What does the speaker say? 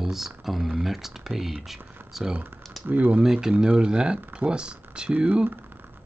On the next page. So we will make a note of that, plus 2.